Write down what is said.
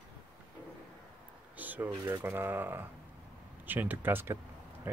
So we are gonna change the gasket.